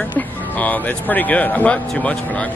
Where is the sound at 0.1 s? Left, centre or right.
Left.